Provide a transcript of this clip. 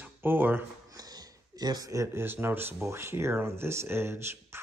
Or if it is noticeable here on this edge.